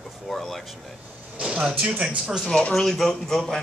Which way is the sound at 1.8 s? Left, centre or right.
Right.